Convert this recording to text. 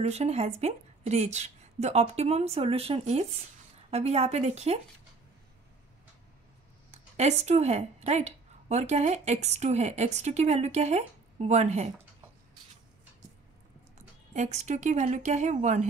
Solution has been reached. The optimum solution is, अभी यहाँ पे देखिए S2 है, राइट, और क्या है, x2 है। x2 की वैल्यू क्या है, 1 है। x2 की वैल्यू क्या है, 1 है।